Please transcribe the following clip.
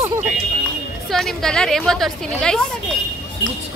So ನಿಮ್ಗೆಲ್ಲ rainbow ತೋರಿಸ್ತೀನಿ guys.